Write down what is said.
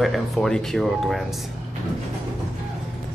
140 kilograms.